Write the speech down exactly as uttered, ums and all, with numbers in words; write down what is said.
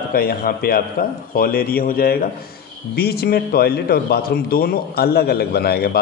आपका यहाँ पे आपका हॉल एरिया हो जाएगा। बीच में टॉयलेट और बाथरूम दोनों अलग अलग बनाए गए।